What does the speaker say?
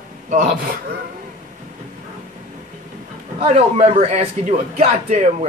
I don't remember asking you a goddamn